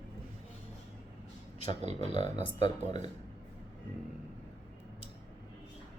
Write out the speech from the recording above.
সকালবেলা নাস্তার পরে।